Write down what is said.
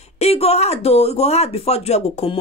E go hard o, e go hard before joy go comot.